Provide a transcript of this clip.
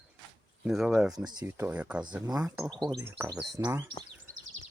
В незалежності від того, яка зима проходить, яка весна.